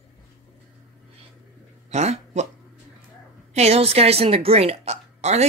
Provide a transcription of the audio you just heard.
Huh? What? Hey, those guys in the green, are they